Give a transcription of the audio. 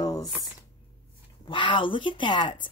Wow, look at that.